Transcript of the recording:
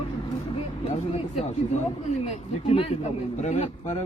Тому що ви Я вже користуєтеся написав, що підробленими Якими документами. підробленими?